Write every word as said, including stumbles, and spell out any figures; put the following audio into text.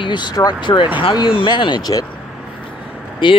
You structure it, how you manage it,